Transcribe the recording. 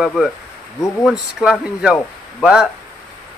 गुबुन सिख्ला हिनजाव बा।